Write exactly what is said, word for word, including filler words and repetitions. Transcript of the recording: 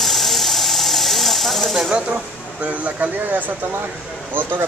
Una parte, pero el otro, pero la calidad ya está tomada. O toca.